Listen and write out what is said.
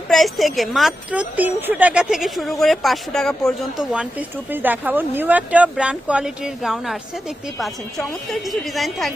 Price থেকে মাত্র 300 টাকা থেকে শুরু করে 500 টাকা পর্যন্ত one piece, two piece দেখাবো। নিউ একটা ব্র্যান্ড কোয়ালিটির গাউন আসছে, দেখতেই পাচ্ছেন। চমৎকার কিছু ডিজাইন থাকবে।